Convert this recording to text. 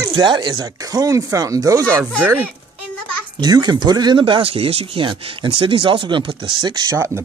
That is a cone fountain. Those are very... In the basket. You can put it in the basket. Yes, you can. And Sydney's also going to put the 6 shot in the